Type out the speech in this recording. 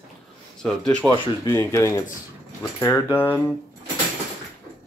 So dishwasher is getting its repair done.